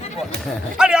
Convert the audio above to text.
அடி.